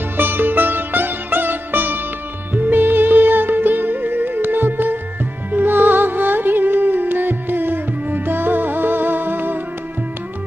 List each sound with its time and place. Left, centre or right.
0.2 s music: right